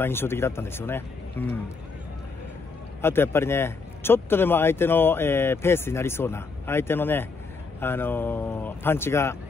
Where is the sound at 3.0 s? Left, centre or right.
Centre.